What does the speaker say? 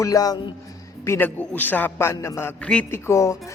Pinag-uusapan ng mga kritiko.